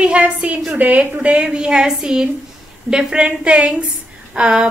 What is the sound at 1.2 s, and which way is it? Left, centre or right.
A woman's voice, right.